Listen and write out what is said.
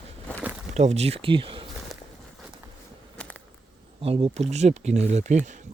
To w dziwki albo pod grzybki najlepiej.